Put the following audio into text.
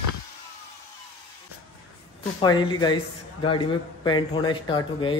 तो finally guys गाड़ी में पेंट होना स्टार्ट हो गया है।